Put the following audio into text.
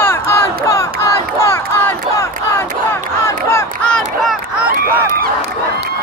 Encore, encore, encore, encore, encore, encore, encore, encore.